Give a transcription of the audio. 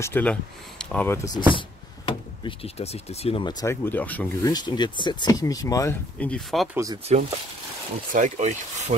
Hersteller, aber das ist wichtig, dass ich das hier nochmal zeige, wurde auch schon gewünscht. Und jetzt setze ich mich mal in die Fahrposition und zeige euch.